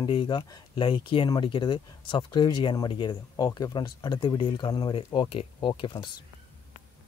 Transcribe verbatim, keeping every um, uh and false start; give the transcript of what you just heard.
ചെയ്യുക, ലൈക്ക് ചെയ്യാൻ മടിക്കരുത്, സബ്സ്ക്രൈബ് ചെയ്യാൻ മടിക്കരുത്. ഓക്കെ ഫ്രണ്ട്സ്, അടുത്ത വീഡിയോയിൽ കാണുന്നവരെ okay okay friends.